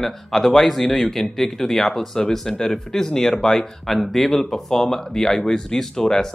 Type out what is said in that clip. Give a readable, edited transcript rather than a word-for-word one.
Otherwise, you can take it to the Apple Service Center if it is nearby, and they will perform the iOS restore as